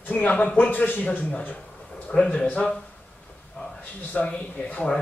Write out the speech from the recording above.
중요한 건 본 출신이 더 중요하죠. 그런 점에서 실질성이 탁월한.